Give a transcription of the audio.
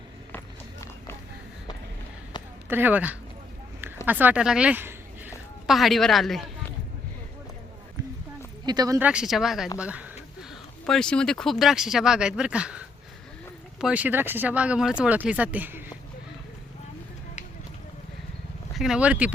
तर हे बघा, असं वाटायला लागलंय पहाडीवर आलोय. इथं पण द्राक्षाच्या बागा आहेत बघा. पळशीमध्ये खूप द्राक्षाच्या बागा आहेत बरं का. पळशी द्राक्षाच्या बागामुळेच ओळखली जाते, है की नाही? वरती.